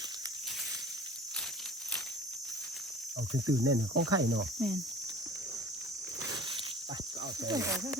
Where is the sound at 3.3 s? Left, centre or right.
Right.